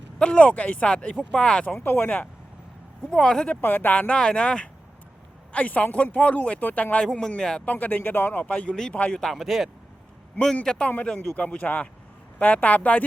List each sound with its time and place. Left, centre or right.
0.2 s speech: centre
1.7 s speech: left
2.0 s speech: left
3.1 s speech: centre
3.6 s speech: left
7.0 s speech: centre
7.6 s speech: left
9.2 s a man's voice: centre
10.4 s speech: centre; by 13.1 s left